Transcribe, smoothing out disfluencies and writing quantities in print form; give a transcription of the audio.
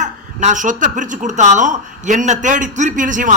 நான் சொத்தை பிரிச்சு கொடுத்தாலும் என்னை தேடி திருப்பி என்ன செய்வான்?